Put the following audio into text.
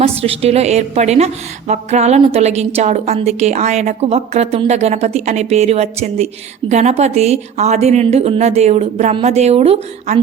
సృష్టిలో ఏర్పడిన వక్రాలను తొలగించాడు. అందుకే ఆయనకు వక్రతుండ గణపతి అనే పేరు వచ్చింది. గణపతి ఆది నుండి ఉన్న దేవుడు. బ్రహ్మదేవుడు.